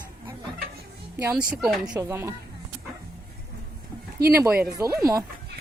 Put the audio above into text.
Evet. Yanlışlıkla olmuş o zaman. Yine boyarız, olur mu?